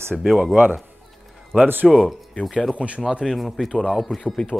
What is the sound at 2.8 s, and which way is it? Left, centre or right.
Speech, right.